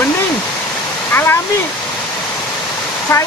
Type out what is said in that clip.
Bening, alami. Saya.